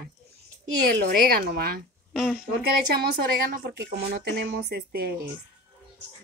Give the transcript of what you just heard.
Y el orégano, va. ¿Por qué le echamos orégano? Porque como no tenemos.